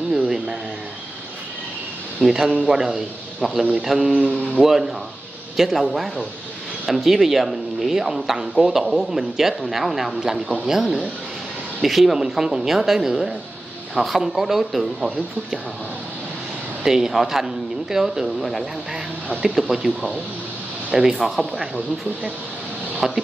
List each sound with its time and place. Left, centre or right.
2.2 s a man's voice: centre
4.3 s speech: right
4.6 s speech: centre
16.8 s speech: centre
20.9 s speech: centre
21.2 s speech: centre
22.9 s a sound: centre